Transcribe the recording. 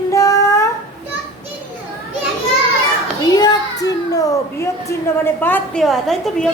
বিয়োগ চিহ্ন। বিয়োগ চিহ্ন মানে বাদ দেওয়া, তাই তো? বিয়োগ।